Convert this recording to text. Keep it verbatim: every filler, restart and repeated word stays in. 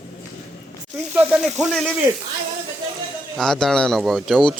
પંચોતેરની ખુલ્લી લિમિટ. આ ધાણાનો ભાવ ચૌદ.